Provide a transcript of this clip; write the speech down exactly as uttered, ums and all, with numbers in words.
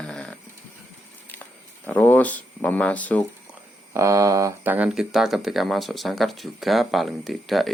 Terus memasuk uh, tangan kita ketika masuk sangkar juga paling tidak.